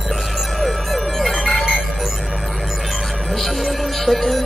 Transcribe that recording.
Initiating shutdown.